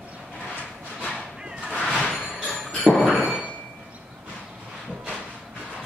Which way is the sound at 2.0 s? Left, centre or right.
Centre.